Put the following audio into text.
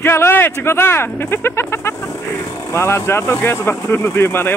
Gale, Jekota. Malah jatuh guys, batu di mana.